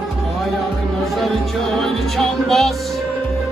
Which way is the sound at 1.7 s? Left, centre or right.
Centre.